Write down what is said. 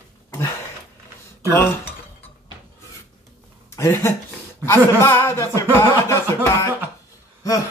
I survived, I survived, I survived.